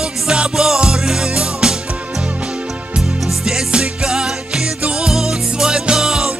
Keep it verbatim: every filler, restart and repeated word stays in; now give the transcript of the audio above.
Заборы. Здесь ЦК идут свой долг.